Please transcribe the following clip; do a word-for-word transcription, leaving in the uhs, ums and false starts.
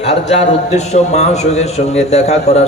আর যার উদ্দেশ্য মাশুকের সঙ্গে দেখা করা।